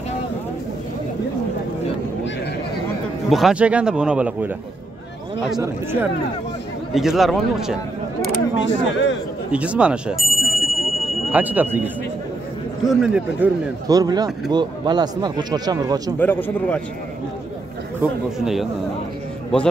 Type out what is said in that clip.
Bu qancha ekanda bu bola qo'ylar? Qanchadan? 3,5. Egizlar bormi yo'qchi? Egiz mana shu. Qancha deyapsiz egiz? 4 million deyapman, 4 million. 4 million. Bu balasi nima? Qo'chqorchami, urg'ochimi? Biri qo'shib urg'och. Ko'p bu shunday ekan. Bozor.